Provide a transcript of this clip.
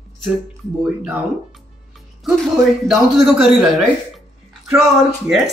Sit boy down, good boy down तो देखो कर ही रहा है, right? Crawl, yes.